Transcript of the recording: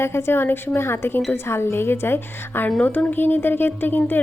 দেখা যায় অনেক সময় হাতে কিন্তু ঝাল লেগে যায়, আর নতুন গৃহিণীদের ক্ষেত্রে কিন্তু।